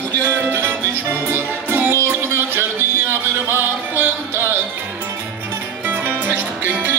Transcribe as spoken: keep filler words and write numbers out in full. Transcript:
Mulher de Lisboa, flor do meu jardim à beira-mar plantado. És tu quem